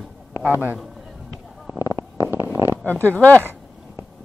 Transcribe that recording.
Amen. En het is weg.